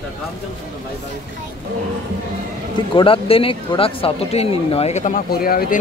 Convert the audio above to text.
ඉතින් ගොඩක් දෙනෙක් ගොඩක් සතුටින් ඉන්නවා. ඒක තමයි කොරියාවේ තියෙන.